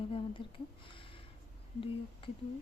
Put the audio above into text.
হবে আমাদেরকে 2 অক্ষে 2।